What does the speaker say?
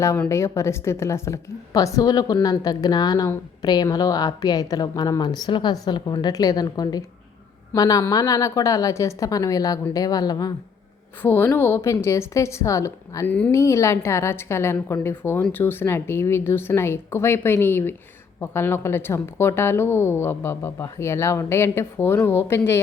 ఎలా ఉండయో పరిస్థితులు అసలుకి. పశువులకు ఉన్నంత జ్ఞానం, ప్రేమలో, ఆప్యాయతలు మన మనుషులకు అసలు ఉండట్లేదు అనుకోండి. మన అమ్మా నాన్న కూడా అలా చేస్తే మనం ఇలాగ ఉండేవాళ్ళమా? ఫోను ఓపెన్ చేస్తే చాలు అన్నీ ఇలాంటి అరాచకాలే అనుకోండి. ఫోన్ చూసినా టీవీ చూసినా ఎక్కువైపోయినాయి ఇవి. ఒకరినొకరు చంపుకోవటాలు, అబ్బాబ్బాబ్బా ఎలా ఉంటాయి అంటే ఫోను ఓపెన్ చేయాలి.